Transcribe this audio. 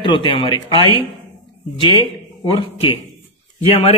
होते हैं हमारे आई, जे और के, ये हमारे।